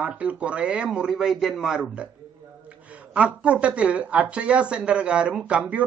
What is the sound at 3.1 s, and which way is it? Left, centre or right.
Speech, right.